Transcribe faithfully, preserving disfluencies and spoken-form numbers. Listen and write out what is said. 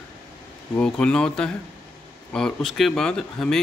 वो खोलना होता है। और उसके बाद हमें।